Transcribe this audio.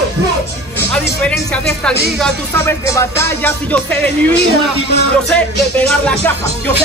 A diferencia de esta liga, tú sabes de batallas y yo sé de mi vida. Yo sé de pegar la caja, yo sé.